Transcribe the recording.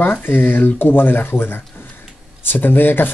El cubo de la rueda. Se tendría que hacer.